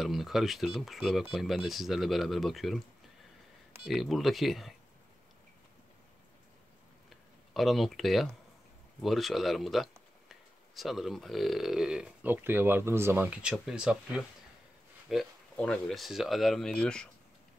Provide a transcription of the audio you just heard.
Alarmını karıştırdım. Kusura bakmayın, ben de sizlerle beraber bakıyorum. Buradaki ara noktaya varış alarmı da sanırım noktaya vardığınız zamanki çapı hesaplıyor ve ona göre size alarm veriyor.